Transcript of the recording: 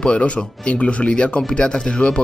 poderoso, incluso lidiar con piratas de su época.